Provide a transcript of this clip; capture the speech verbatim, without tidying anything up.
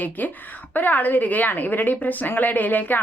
ഒരാൾ വരികയാണ്. ഇവരുടെ ഈ പ്രശ്നങ്ങളുടെ ഇടയിലേക്കാണ്.